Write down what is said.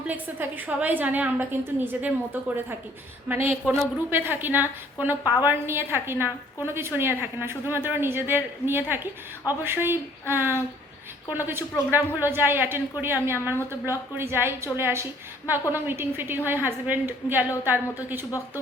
কমপ্লেক্সে থাকি, সবাই জানে আমরা কিন্তু নিজেদের মতো করে থাকি, মানে কোনো গ্রুপে থাকি না, কোনো পাওয়ার নিয়ে থাকি না, কোনো কিছু নিয়ে থাকি না, শুধুমাত্র নিজেদের নিয়ে থাকি। অবশ্যই কোনো কিছু প্রোগ্রাম হলো যাই, অ্যাটেন্ড করি, আমি আমার মতো ব্লগ করি, যাই চলে আসি, বা কোনো মিটিং ফিটিং হয় হাজব্যান্ড গেল তার মতো কিছু বক্তব্য।